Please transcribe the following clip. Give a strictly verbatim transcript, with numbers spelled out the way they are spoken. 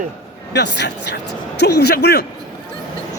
Biraz sert sert. Çok yumuşak vuruyorsun.